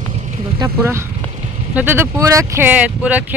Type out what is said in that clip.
ᱜᱚᱴᱟ ᱯᱩᱨᱟᱹ, ᱱᱚᱛᱮ ᱫᱚ ᱯᱩᱨᱟᱹ ᱠᱷᱮᱛ, ᱯᱩᱨᱟᱹ ᱠᱷᱮᱛ᱾